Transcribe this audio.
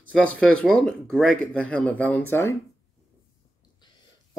So that's the first one, Greg the Hammer Valentine.